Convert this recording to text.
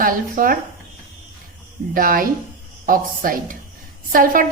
Sulphur dioxide. Sulphur.